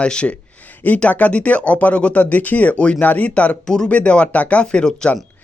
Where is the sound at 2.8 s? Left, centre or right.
Left.